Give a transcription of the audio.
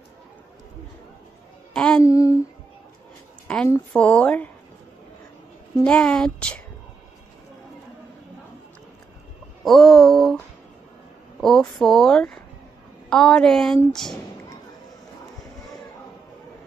N, N for net. O, O for orange.